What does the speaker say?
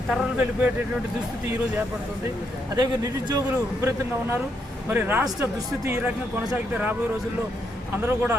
తరలి వెళ్ళిపోయేటటువంటి దుస్థితి ఈరోజు ఏర్పడుతుంది. అదేవిధంగా నిరుద్యోగులు విపరీతంగా ఉన్నారు. మరి రాష్ట్ర దుస్థితి ఈ రకంగా కొనసాగితే రాబోయే రోజుల్లో అందరూ కూడా.